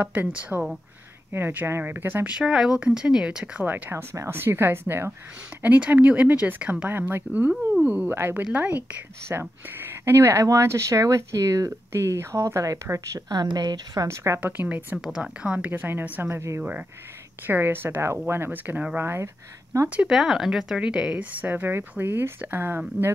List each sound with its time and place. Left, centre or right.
0.0 s speech: right
2.2 s a woman's voice: centre
3.6 s speech: right
3.9 s speech: right
5.6 s speech: right
6.9 s speech: right
8.1 s speech: right
13.3 s speech: right
14.0 s speech: right
14.4 s speech: right
15.0 s speech: centre
15.4 s a woman's voice: centre
15.7 s speech: right
20.1 s a woman's voice: centre; by 22.8 s right